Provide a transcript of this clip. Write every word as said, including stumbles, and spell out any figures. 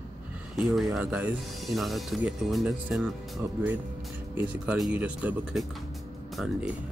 Here we are guys. In order to get the Windows ten upgrade, basically you just double click on the